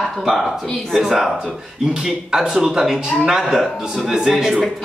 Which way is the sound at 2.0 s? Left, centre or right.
Centre.